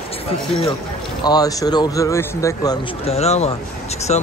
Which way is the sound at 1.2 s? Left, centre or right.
Centre.